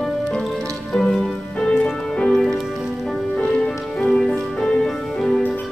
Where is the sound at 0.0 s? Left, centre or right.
Centre.